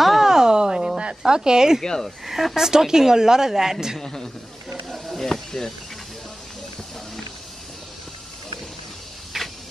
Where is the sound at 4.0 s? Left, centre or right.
Centre.